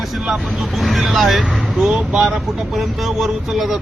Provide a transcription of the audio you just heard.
मशीनला आपण जो बूम दिलेला आहे तो 12 फुटापर्यंत वर उचलला जातो.